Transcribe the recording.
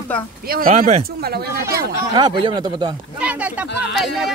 Viejo, Ah, pues. Chumba, la voy a de agua. Ah, pues yo me la tomo toda. Venga, el tapón,